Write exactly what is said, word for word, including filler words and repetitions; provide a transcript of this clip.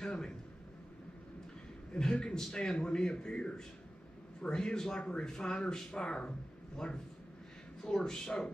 Coming. And who can stand when he appears? For he is like a refiner's fire, like a fuller's soap.